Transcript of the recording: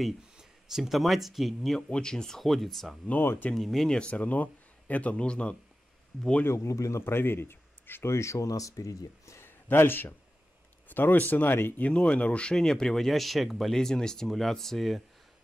Симптоматики не очень сходится, но тем не менее все равно это нужно более углубленно проверить, что еще у нас впереди. Дальше. Второй сценарий. Иное нарушение, приводящее к болезненной стимуляции.